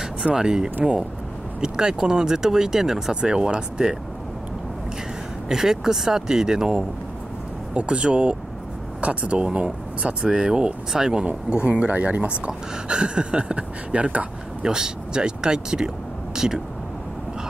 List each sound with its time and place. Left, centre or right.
0.0 s speech: centre
5.5 s speech: centre; by 12.3 s right
12.4 s speech: right